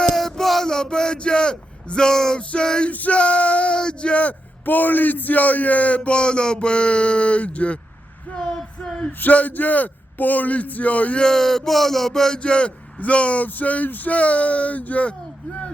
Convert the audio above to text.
Jebana będzie zawsze i wszędzie. Policja jebana będzie. Wszędzie policja jebana będzie zawsze i wszędzie.